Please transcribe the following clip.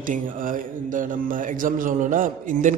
இந்த நம்ம எக்ஸாம்பிள் சொல்லணும்னா இந்தியன்.